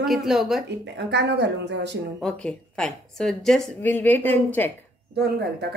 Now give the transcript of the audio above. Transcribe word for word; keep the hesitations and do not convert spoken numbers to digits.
कितलो वगत? कांदो घालूंक जाय अशें न्हू. Okay, fine. So just we'll wait and check. दोन घालता.